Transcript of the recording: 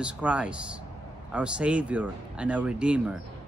Christ, our Savior and our Redeemer.